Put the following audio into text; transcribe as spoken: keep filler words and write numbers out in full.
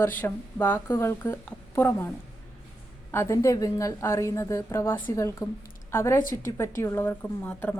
സംഘർഷം വാക്കുകൾക്ക് അപ്പുറമാണ്. അതിന്റെ വിങ്ങൽ അറിയുന്നത് പ്രവാസികൾക്കും അവരെ ചുറ്റിപ്പറ്റിയുള്ളവർക്കും മാത്രമാണ്.